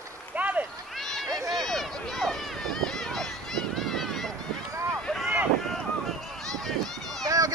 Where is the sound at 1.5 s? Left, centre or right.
Centre.